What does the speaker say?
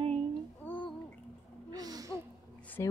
Say